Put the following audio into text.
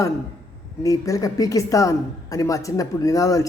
నీ పిలక పీకిస్తాన్ అని మా చిన్నప్పుడు నినాదాలు.